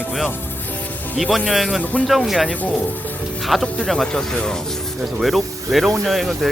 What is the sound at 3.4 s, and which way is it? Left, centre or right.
Speech, centre.